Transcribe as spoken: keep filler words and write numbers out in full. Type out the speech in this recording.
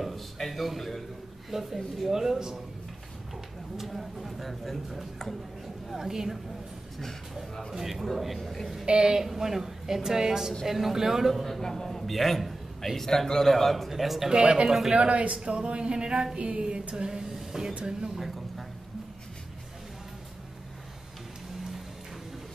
El núcleo, el núcleo. Los centriolos. El centro. Aquí, ¿no? Sí. Bien, bien. Eh, bueno, esto es el nucleolo. Bien, ahí está el, el nucleolo. Es el huevo que el nucleolo es todo en general y esto es el, y esto es el núcleo. Al contrario.